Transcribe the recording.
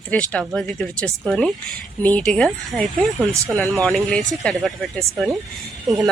Stove అది తుడిచేసుకొని నీట్గా అయితే ఉంచుకున్నాను. మార్నింగ్ లేచి తడిబట్ట పెట్టేసుకొని ఇంక.